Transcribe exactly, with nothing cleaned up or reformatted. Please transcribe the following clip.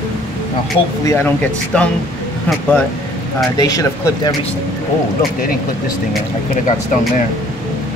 Now, hopefully I don't get stung, but uh, they should have clipped every... Oh, look, they didn't clip this thing. I could have got stung there.